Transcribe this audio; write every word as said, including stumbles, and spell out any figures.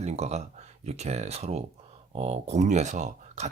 틀린 과가 이렇게 서로 어, 공유해서.